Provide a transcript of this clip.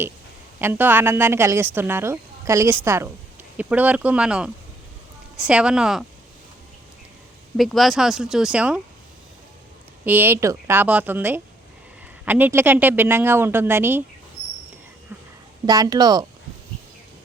ఎంతో ఆనందాన్ని కలిగిస్తారు. ఇప్పటి వరకు మనం 7 బిగ్ బాస్ హౌస్లు చూసాం. ఈ 8 రాబోతుంది. అన్నిటికంటే భిన్నంగా ఉంటుందని దాంట్లో.